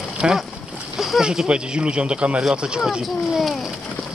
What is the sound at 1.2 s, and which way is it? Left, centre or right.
Speech, centre.